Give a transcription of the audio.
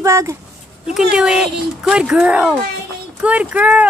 Bug, you can do it. Good girl. Good girl.